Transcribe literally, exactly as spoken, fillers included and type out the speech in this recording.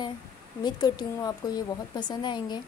उम्मीद करती हूँ आपको ये बहुत पसंद आएंगे।